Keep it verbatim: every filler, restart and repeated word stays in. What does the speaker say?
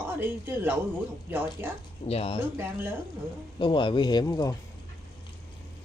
Đi chứ lội rủi hụt giò chết. Dạ. Nước đang lớn nữa. Đúng rồi, nguy hiểm cô.